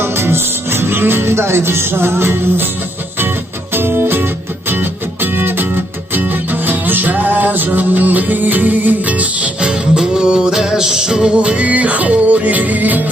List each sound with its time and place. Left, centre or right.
0.0 s music: right
3.8 s music: right; by 11.3 s centre
11.3 s music: right